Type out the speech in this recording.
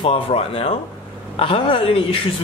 5 right now. I haven't had any issues with